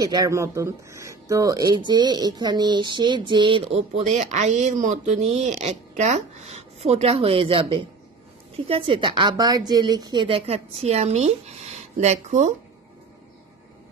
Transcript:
সেটার মতন। তো এই যে এখানে এসে জের ওপরে আয়ের মতনই একটা ফোঁটা হয়ে যাবে, ঠিক আছে? তা আবার যে লিখে দেখাচ্ছি আমি, দেখো।